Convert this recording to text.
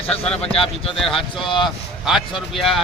650, 75, 700, 700 રૂપિયા.